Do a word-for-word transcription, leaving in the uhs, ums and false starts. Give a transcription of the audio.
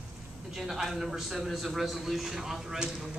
Agenda item number seven is a resolution authorizing the